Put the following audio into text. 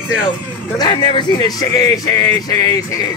Because I've never seen a shiggy, shiggy, shiggy, shiggy.